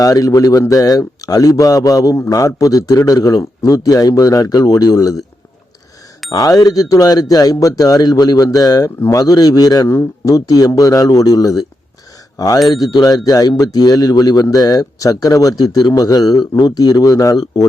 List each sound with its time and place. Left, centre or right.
0.0 s speech: left
6.3 s speech: left
12.6 s speech: left